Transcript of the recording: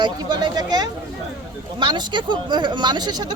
কি বলে এটাকে, মানুষকে খুব মানুষের সাথে।